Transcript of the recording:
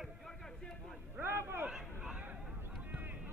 Bravo!